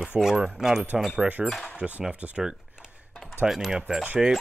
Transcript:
Before, not a ton of pressure, just enough to start tightening up that shape.